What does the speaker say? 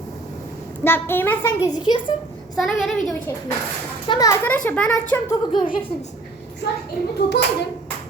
Tamam Eymen, sen gözüküyorsun. Sana göre video çekiyorum. Şimdi arkadaşlar, ben açacağım topu, göreceksiniz. Şu an elime topu aldım.